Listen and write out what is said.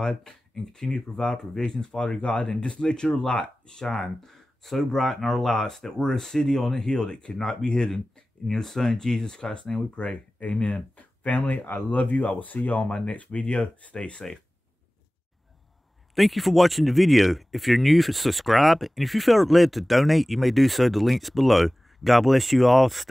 And continue to provide provisions, Father God, and just let your light shine so bright in our lives that we're a city on a hill that cannot be hidden. In your Son, Jesus Christ's name we pray. Amen. Family, I love you. I will see you all in my next video. Stay safe. Thank you for watching the video. If you're new, subscribe. And if you felt led to donate, you may do so. The links below. God bless you all.